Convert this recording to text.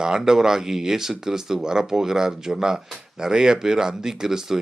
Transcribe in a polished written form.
ஆண்டவராகிய இயேசு கிறிஸ்து வரப்போகிறார்னு சொன்னா நிறைய பேர் அந்தி கிறிஸ்து.